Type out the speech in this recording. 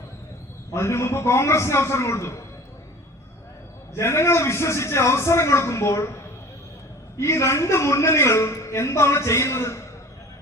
അതിനു മുമ്പ് കോൺഗ്രസിന് അവസരം കൊടുത്തു. ജനങ്ങളെ വിശ്വസിച്ച് അവസരം കൊടുക്കുമ്പോൾ ഈ രണ്ട് മുന്നണികൾ എന്താണ് ചെയ്യുന്നത്?